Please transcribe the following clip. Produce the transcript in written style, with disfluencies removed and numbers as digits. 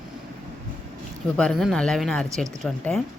இப்போ பாருங்கள், நல்லாவே நான் அரைச்சி எடுத்துகிட்டு வந்துட்டேன்.